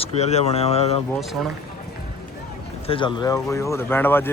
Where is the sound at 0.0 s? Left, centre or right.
Left.